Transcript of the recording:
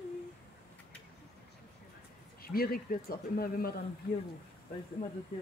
Schwierig wird es auch immer, wenn man dann Bier ruft, weil es immer der